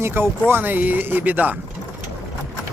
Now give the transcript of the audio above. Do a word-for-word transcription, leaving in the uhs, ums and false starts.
У коней і, і біда.